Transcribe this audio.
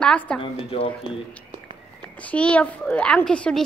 Basta. Non di giochi. Sì, anche su di.